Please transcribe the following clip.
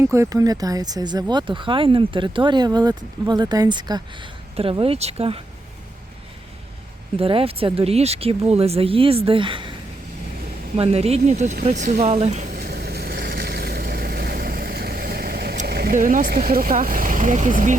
Пам'ятаю цей завод охайним, територія велетенська, травичка, деревця, доріжки були, заїзди. У мене рідні тут працювали. В 90-х роках якість більш.